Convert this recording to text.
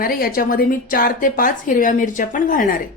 याच्यामध्ये मी 4 ते 5 हिरव्या मिरच्या पण घालणार आहे.